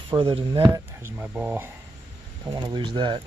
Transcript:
Further than that, here's my ball. Don't want to lose that.